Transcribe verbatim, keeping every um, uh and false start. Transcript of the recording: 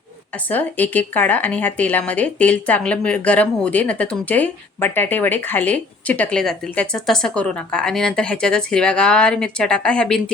असं एक एक काढा आणि ह्या तेलामध्ये तेल चांगलं मिळ गरम होऊ दे, नंतर तुमचे बटाटे वडे खाली चिटकले जातील, त्याचं तसं करू नका. आणि नंतर ह्याच्यातच हिरव्यागार मिरच्या टाका. ह्या बिन.